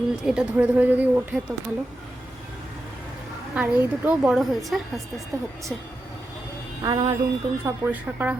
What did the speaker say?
এটা ধরে ধরে যদি ওঠে তো ভালো। আর এই দুটোও বড় হয়েছে, আস্তে আস্তে হচ্ছে। আর আমার রুম টুম সব পরিষ্কার করা।